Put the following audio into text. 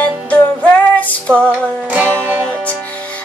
Let the words fall out.